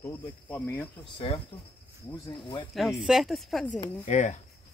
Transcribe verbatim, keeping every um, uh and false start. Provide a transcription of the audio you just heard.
Todo o equipamento, certo? Usem o E P I. É o certo a se fazer, né? É.